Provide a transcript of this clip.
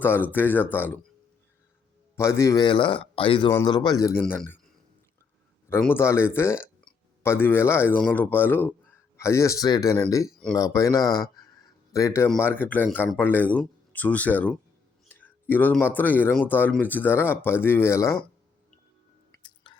తాలు తేజ తాలు 10,500 రూపాయలు జరిగిందండి. రంగు తాలు అయితే 10,500 రూపాయలు హయ్యెస్ట్ రేటేనండి. ఇంకా పైన రేట్ మార్కెట్లో ఏం కనపడలేదు, చూశారు. ఈరోజు మాత్రం ఈ రంగు తాలు మిర్చి ధర 10,000.